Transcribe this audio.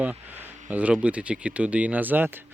Зробити тільки туди і назад.